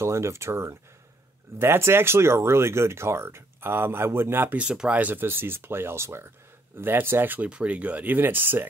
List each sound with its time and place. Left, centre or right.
0.0 s speech: right
4.6 s speech: centre; by 7.4 s right
7.4 s speech: right